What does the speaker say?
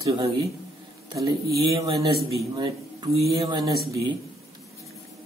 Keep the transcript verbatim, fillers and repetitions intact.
ভাঙি তাহলে এ minus B মানে two A minus B.